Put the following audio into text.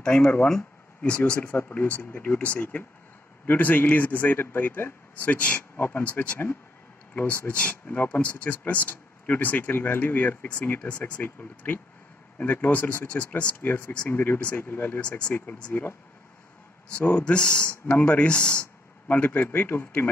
Timer 1 is used for producing the duty cycle. Duty cycle is decided by the switch, open switch and close switch. When the open switch is pressed, duty cycle value we are fixing it as x equal to 3. When the closed switch is pressed, we are fixing the duty cycle value as x equal to 0. So this number is multiplied by 250.